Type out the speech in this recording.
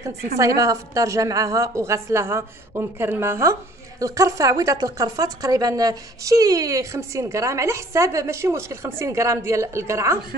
كنت مصايباها في الدار جامعاها وغسلها ومكرماها. القرفه، عويدات القرفه تقريبا شي 50 غرام على حساب، ماشي مشكل، 50 غرام ديال القرعة.